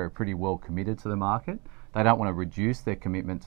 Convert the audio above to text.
Are pretty well committed to the market. They don't want to reduce their commitment.